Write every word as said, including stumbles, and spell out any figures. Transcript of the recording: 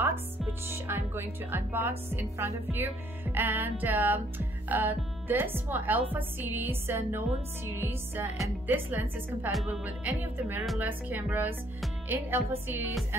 Box, which I'm going to unbox in front of you. And um, uh, this one, Alpha series, uh, known series, uh, and this lens is compatible with any of the mirrorless cameras in Alpha series.